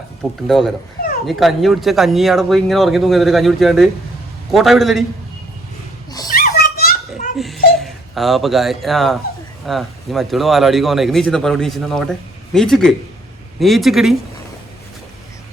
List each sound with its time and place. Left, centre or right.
0.2 s speech: centre
6.2 s a sound: left
7.3 s speech: centre